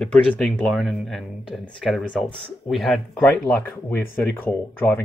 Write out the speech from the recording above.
The bridges being blown and scattered results. We had great luck with Certicall driving